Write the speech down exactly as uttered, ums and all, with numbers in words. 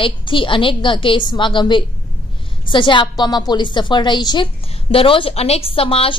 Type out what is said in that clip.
એકથી અનેક કેસમાં ગંભીર સજા આપવામાં પોલીસ સફળ રહી છે. દરરોજ અનેક સમાજ.